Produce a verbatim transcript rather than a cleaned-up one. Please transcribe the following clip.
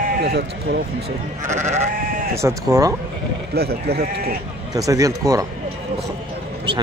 ثلاثة كرة وخمسة. ثلاثة كرة؟ ثلاثة ثلاثة كرة. ثلاثة ديال الكرة. شحال؟